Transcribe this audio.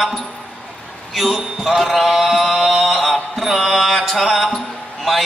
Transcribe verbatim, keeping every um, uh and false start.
ยุพราชราชาไม่